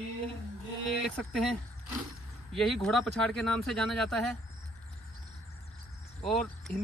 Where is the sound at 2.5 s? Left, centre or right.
Centre.